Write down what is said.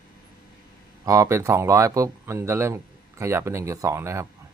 พอเป็น200ปุ๊บ มันจะเริ่มขยับเป็น1.2นะครับ